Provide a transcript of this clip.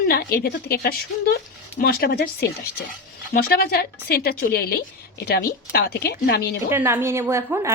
না, এর ভেতর থেকে একটা সুন্দর মশলা ভাজার সেন্ট আসছে। মশলা ভাজার সেন্টটা চলে এলেই এটা আমি তাওয়া থেকে নামিয়ে নেব। এটা নামিয়ে নেব এখন।